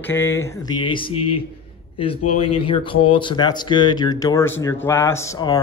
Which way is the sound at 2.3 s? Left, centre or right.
Left.